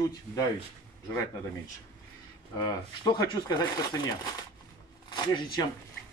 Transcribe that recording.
Давить, жрать надо меньше. Что хочу сказать по цене. Прежде чем